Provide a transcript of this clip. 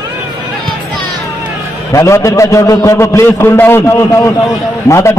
খেলোয়াড়দের কাছে অনুরোধ করবো, please cool down, মাথা।